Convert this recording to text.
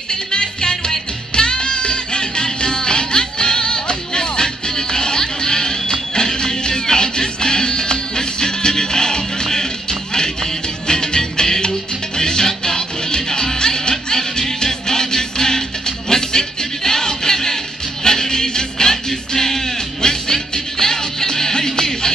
في المسكن. والست بتاعه كمان، هيجيب.